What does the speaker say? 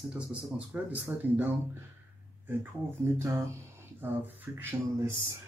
Meters per second squared is sliding down a 12-meter frictionless